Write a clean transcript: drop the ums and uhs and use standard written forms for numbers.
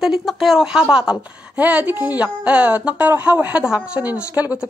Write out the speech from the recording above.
اللي تنقي روحها باطل، هذيك هي تنقي روحها وحدها. عشان نشكل قلت.